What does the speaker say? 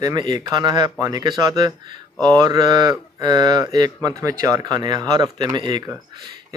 में एक खाना है पानी के साथ और एक मंथ में 4 खाने हैं, हर हफ्ते में एक।